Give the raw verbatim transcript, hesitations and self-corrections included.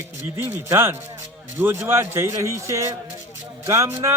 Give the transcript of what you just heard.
વિધિ વિધાન યોજવા જઈ રહી છે. ગામના.